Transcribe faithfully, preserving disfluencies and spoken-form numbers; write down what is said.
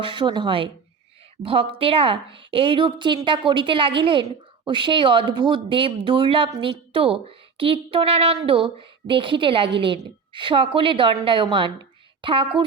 দর্শন হয়। ভক্তেরা এইরূপ চিন্তা করিতে লাগিলেন ও সেই অদ্ভুত দেব দুর্লভ নৃত্য কীর্তনানন্দ দেখিতে লাগিলেন। সকলে দণ্ডায়মান। ঠাকুর।